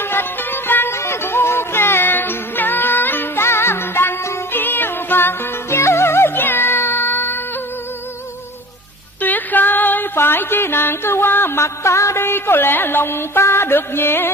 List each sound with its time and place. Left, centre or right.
0.0 s music: left
9.2 s music: left